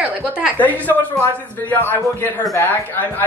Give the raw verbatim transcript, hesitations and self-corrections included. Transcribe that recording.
Like, what the heck? Thank you so much for watching this video. I will get her back. I'm, I